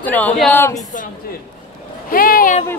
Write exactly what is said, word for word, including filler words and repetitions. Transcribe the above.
Ja. Hey.